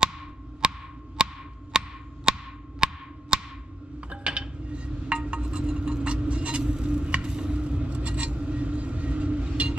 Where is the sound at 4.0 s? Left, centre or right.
Right.